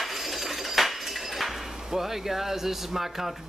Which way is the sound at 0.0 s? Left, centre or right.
Centre.